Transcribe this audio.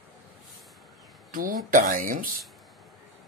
2 times.